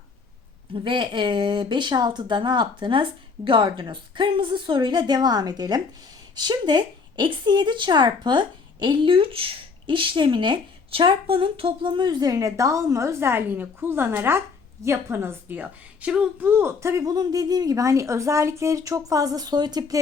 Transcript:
Ve 5-6'da ne yaptınız? Gördünüz. Kırmızı soruyla devam edelim. Şimdi eksi 7 çarpı 53 işlemini çarpmanın toplamı üzerine dağılma özelliğini kullanarak yapınız diyor. Şimdi bu tabii bunun dediğim gibi hani özellikleri çok fazla soru tipleri.